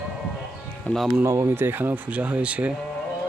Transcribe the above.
রামনবমীতে এখানেও পূজা হয়েছে।